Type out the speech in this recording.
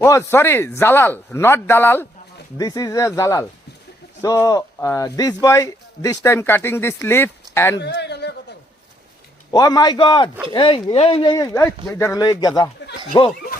Oh, sorry, Jalal, not Dalal. This is a Jalal. So this boy this time cutting this leaf and oh my God, এই এই এই এই, এটা লয়ে গেছা গো।